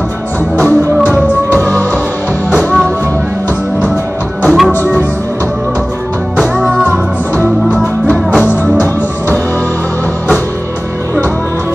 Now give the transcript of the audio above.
To the top and gorgeous now, and I'll do my best to stop. Right.